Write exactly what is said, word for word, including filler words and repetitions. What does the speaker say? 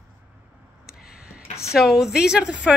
So these are the first.